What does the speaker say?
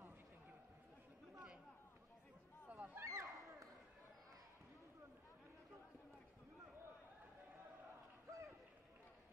Ok. Ça va.